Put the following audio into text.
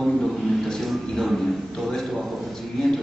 Documentación idónea. Todo esto bajo apercibimiento.